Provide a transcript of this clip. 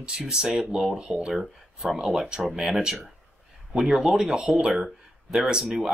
To say load holder from Electrode Manager. When you're loading a holder, there is a new